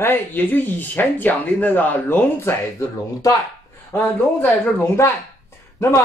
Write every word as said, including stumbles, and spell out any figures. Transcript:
哎，也就以前讲的那个龙崽子龙蛋啊，龙崽子龙蛋。那么。